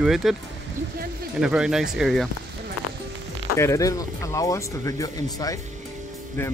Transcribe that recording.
Situated in a very nice area. Yeah, they didn't allow us to video inside. They